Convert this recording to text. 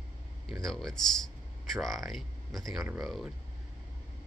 Even though it's dry, nothing on the road.